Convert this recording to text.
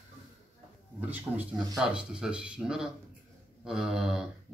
Βρίσκομαι στην ευχάριστη θέση σήμερα.